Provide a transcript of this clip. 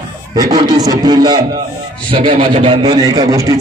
29 एप्रिलला सगळ्या माझ्या बांधवांनी एका गोष्टी.